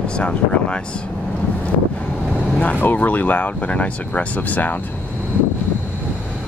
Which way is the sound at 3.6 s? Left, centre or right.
Left.